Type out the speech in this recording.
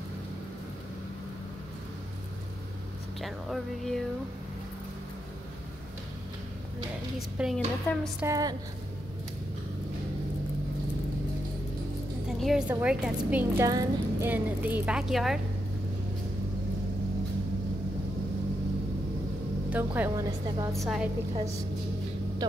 So general overview. And then he's putting in the thermostat. And then here's the work that's being done in the backyard. Don't quite want to step outside because don't